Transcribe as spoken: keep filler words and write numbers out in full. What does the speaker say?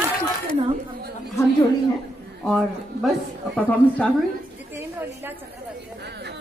का नाम हम जोड़ी है और बस परफॉर्मेंस स्टार्ट हुई। जितेंद्र और लीला चंद्रवर्कर।